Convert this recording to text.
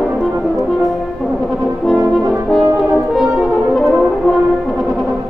(no speech)